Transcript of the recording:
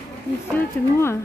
Xwb tsis muaj.